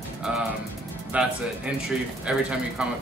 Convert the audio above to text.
That's an entry every time you comment.